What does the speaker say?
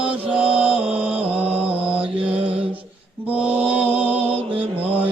Бажаєш, бо немає.